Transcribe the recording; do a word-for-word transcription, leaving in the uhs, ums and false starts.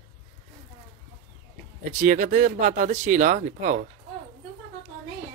Chia cái thứ ba tao tới chi đó,你跑。